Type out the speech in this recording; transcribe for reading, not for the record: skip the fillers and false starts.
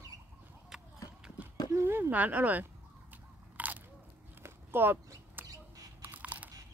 หวานอร่อย กรอบ